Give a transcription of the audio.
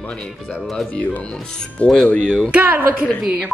Money because I love you. I'm going to spoil you. God, what could it be? You're